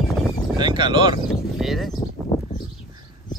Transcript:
Está en calor. Mire.